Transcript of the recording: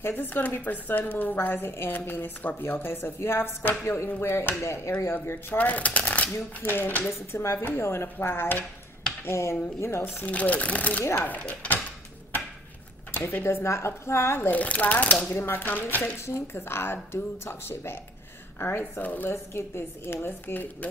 Okay, this is going to be for Sun, Moon, Rising, and Venus, Scorpio. Okay, so if you have Scorpio anywhere in that area of your chart, you can listen to my video and apply and, you know, see what you can get out of it. If it does not apply, let it fly. Don't get in my comment section because I do talk shit back. All right, so let's get this in. Let's